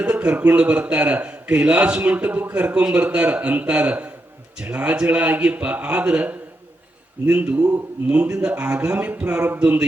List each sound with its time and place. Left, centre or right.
0.0 s a man's voice: right